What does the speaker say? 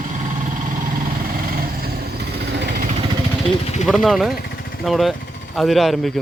ഇവിടെ നിന്നാണ് നമ്മുടെ അതിരാരംഭിക്കുന്നത്.